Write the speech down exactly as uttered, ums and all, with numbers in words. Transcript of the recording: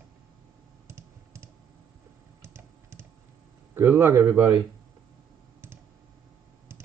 Good luck, everybody.